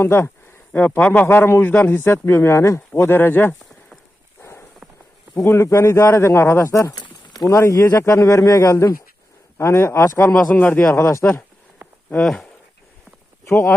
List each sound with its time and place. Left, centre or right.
0.0 s speech: left
0.7 s a man's voice: left
2.2 s speech: left
4.4 s a sound: left
5.3 s speech: left
6.9 s a sound: left
7.4 s speech: left
10.5 s a man's voice: left
10.9 s speech: left
11.8 s a sound: right
12.2 s speech: centre
13.4 s speech: left